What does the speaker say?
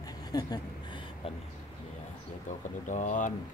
ตอนนี้ เนี่ย ยายโตคนอุดร